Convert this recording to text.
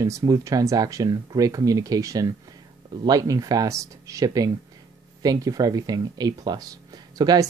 Smooth transaction, great communication, lightning fast shipping. Thank you for everything. A+. So guys,